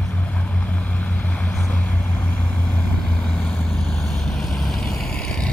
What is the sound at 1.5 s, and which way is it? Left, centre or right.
Vehicle, left.